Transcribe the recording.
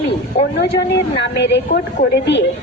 অন্যজনের নামে রেকর্ড করে দিয়ে।